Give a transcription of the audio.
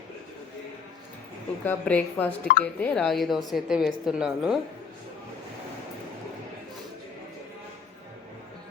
ఇంకా బ్రేక్ఫాస్ట్కి అయితే రాగి దోశ అయితే వేస్తున్నాను.